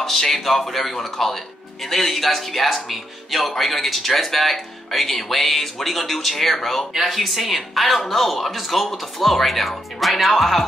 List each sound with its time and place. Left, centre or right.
0.0 s speech: centre